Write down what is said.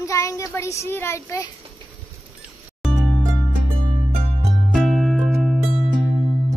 जाएंगे बड़ी सी राइड पे।